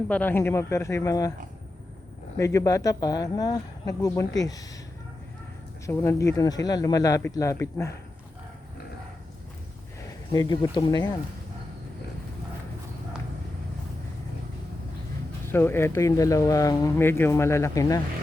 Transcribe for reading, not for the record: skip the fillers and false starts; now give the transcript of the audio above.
Para hindi mapersa yung mga medyo bata pa na nagbubuntis. So nandito na sila, lumalapit-lapit na. Medyo gutom na yan. So eto yung dalawang medyo malalaki na.